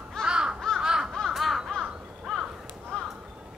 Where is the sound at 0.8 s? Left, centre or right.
Centre.